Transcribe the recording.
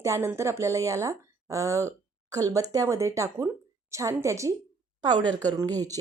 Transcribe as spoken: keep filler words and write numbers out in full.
त्यानंतर आपल्याला याला खलबत्त्यामध्ये टाकून छान त्याची पावडर करून घ्यायची.